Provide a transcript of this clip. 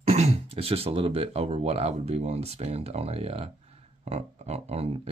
It's just a little bit over what I would be willing to spend on